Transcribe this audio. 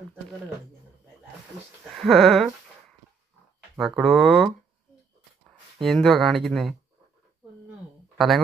തക്കടു, എന്തുവാ കാണിക്കുന്നേ? തലയും.